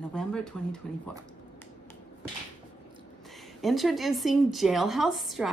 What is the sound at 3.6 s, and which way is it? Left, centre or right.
Speech, centre.